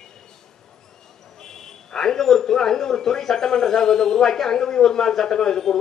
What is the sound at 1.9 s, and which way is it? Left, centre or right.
Speech, centre.